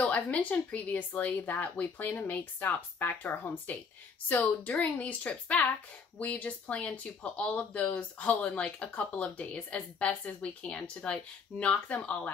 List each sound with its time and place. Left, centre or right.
0.0 s speech: centre